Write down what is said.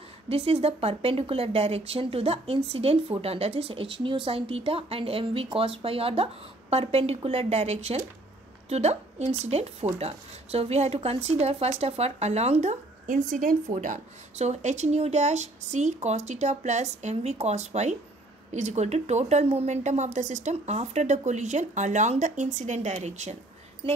This is the perpendicular direction to the incident photon, that is h nu sin theta and mv cos phi are the perpendicular direction to the incident photon. So we have to consider first of all along the incident photon. So h nu dash c cos theta plus mv cos phi is equal to total momentum of the system after the collision along the incident direction.